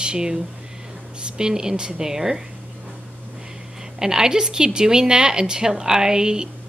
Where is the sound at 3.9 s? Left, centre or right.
Centre.